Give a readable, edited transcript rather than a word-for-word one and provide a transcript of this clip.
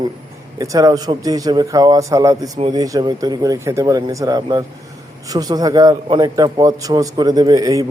এছাড়াও সবজি হিসেবে খাওয়া, সালাদ, স্মুদি হিসেবে তৈরি করে খেতে পারেন। এছাড়া আপনার সুস্থ থাকার অনেকটা পথ সহজ করে দেবে এই।